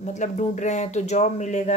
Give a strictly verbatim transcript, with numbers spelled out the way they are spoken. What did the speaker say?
मतलब ढूंढ रहे हैं तो जॉब मिलेगा।